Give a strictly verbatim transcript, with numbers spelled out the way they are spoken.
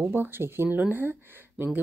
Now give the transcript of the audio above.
شايفين لونها من جوه.